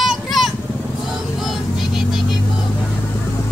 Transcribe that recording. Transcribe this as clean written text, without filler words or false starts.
Gerak. Boom boom ciki ciki boom.